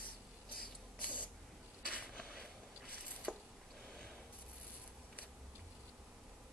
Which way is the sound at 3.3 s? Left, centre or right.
Left.